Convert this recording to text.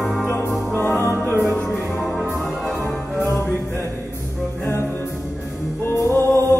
Don't run under a tree. There'll be pennies from heaven.